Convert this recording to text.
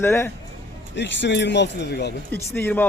İkisini 26 dedik abi. İkisini 26.